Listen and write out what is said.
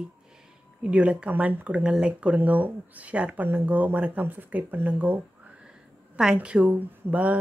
வீடியோவில் கமெண்ட் கொடுங்க, லைக் கொடுங்க, ஷேர் பண்ணுங்க, மறக்காமல் சப்ஸ்கிரைப் பண்ணுங்க. Thank you, bye.